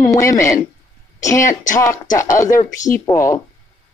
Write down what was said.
Women can't talk to other people.